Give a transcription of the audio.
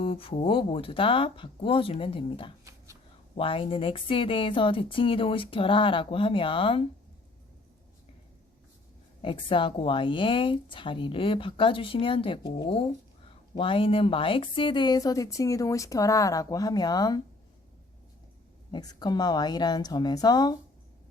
부호 모두 다 바꾸어 주면 됩니다. Y는 x에 대해서 대칭 이동을 시켜라 라고 하면 x하고 y의 자리를 바꿔주시면 되고, y는 마x에 대해서 대칭 이동을 시켜라 라고 하면 x, y라는 점에서